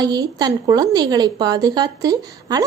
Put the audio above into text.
தன் குழந்தைகளை பாதுகாத்து.